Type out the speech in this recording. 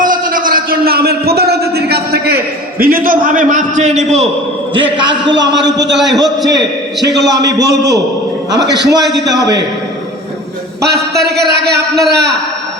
আলোচনা করার জন্য আমার প্রধান অতিথির কাছ থেকে বিনীতভাবে মাপ চেয়ে নিব। যে কাজগুলো আমার উপজেলায় হচ্ছে সেগুলো আমি বলবো, আমাকে সময় দিতে হবে। 5 তারিখের আগে আপনারা